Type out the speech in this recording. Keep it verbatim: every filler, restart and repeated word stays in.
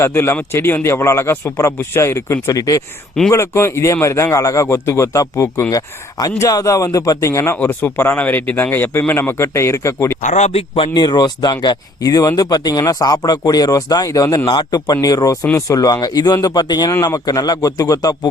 அதுவும் இல்லாமல் செடி வந்து எவ்வளோ அழகாக சூப்பராக புஷ்ஷாக இருக்குன்னு சொல்லிட்டு உங்களுக்கும் இதே மாதிரி தாங்க அழகாக கொத்து கொத்தா பூக்குங்க. அஞ்சாவதாக வந்து பார்த்தீங்கன்னா ஒரு சூப்பரான வெரைட்டி தாங்க. எப்பயுமே நம்ம கிட்ட இருக்கக்கூடிய அராபிக் பன்னீர் ரோஸ் தாங்க. இது வந்து பார்த்தீங்கன்னா சாப்பிடக்கூடிய ரோஸ் தான். இது வந்து நாட்டு பன்னீர் ரோஸ்னு சொல்லுவாங்க. இது வந்து பார்த்தீங்கன்னா நமக்கு நல்லா கொத்து கொத்தா பூ.